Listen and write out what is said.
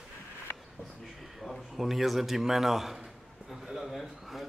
Und hier sind die Männer.